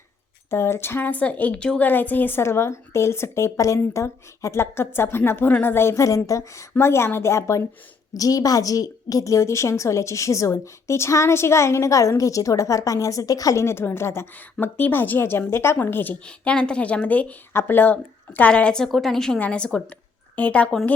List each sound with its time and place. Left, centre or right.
0.5 s a woman's voice: left; by 1.9 s centre
1.9 s a woman's voice: left
6.7 s a woman's voice: left
8.1 s a woman's voice: left
13.6 s a woman's voice: left
16.2 s speech: centre
17.5 s a woman's voice: left; by 18.9 s centre
18.9 s a woman's voice: centre; by 20.7 s left